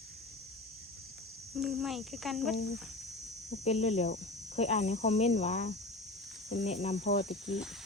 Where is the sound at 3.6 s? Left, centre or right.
Centre.